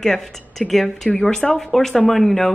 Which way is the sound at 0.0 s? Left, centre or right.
Centre.